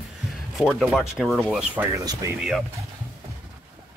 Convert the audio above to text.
Ford Deluxe convertible. Let's fire this baby up.